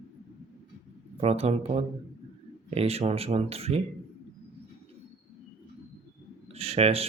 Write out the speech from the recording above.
প্রথম পদ এ সমান সমান 3, শেষ।